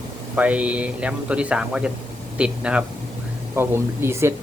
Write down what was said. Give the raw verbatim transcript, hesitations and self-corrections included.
ไฟ lamp ตัวที่ สาม ก็จะติดนะครับ พอผม reset.